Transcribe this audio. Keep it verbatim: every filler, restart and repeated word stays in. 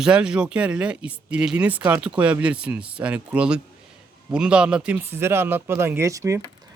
Özel joker ile is- dilediğiniz kartı koyabilirsiniz. Yani kuralı bunu da anlatayım sizlere, anlatmadan geçmeyeyim.